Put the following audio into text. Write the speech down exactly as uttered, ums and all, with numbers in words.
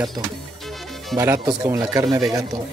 Gato. Baratos como la carne de gato.